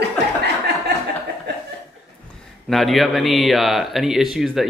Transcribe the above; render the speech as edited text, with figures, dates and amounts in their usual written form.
Now, do you have any issues that